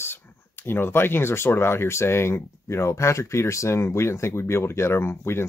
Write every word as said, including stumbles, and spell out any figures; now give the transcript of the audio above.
You know, the Vikings are sort of out here saying, you know, Patrick Peterson, we didn't think we'd be able to get him. We didn't.